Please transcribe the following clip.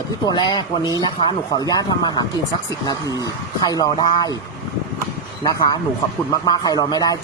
ที่ตัวแรกวันนี้นะคะ หนูขออนุญาตทำมาหากินสัก10 นาที ใครรอได้ นะคะ หนูขอบคุณมากๆ ใครรอไม่ได้